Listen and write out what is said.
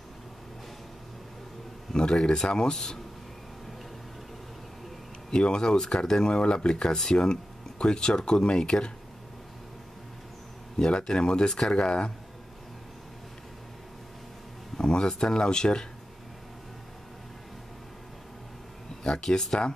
Nos regresamos y vamos a buscar de nuevo la aplicación Quick Shortcut Maker. Ya la tenemos descargada. Vamos hasta el launcher. Aquí está.